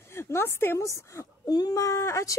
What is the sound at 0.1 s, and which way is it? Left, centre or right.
Speech, left.